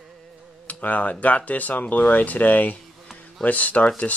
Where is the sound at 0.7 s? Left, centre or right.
Left.